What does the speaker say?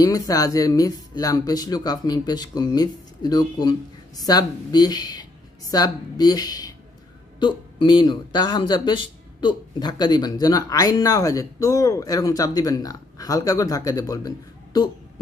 মিম সাজের মিস, লাম পেশ লু, কাফ মিম পেশ কুম, মিসলুকুম। সাব্বিহ সাব্বিহ। তুমিনু, তা হামজা পেশ তু, ধাক্কা দিবেন যেন আইন না হয়ে যায়, তো এরকম চাপ দিবেন না, হালকা করে ধাক্কা দিয়ে বলবেন। তু।